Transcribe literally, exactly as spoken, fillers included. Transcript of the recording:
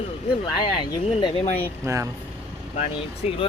เงินหลายอ่ะยืมเงินได้ไหมไหม แม่น มานี่ซื้อรถ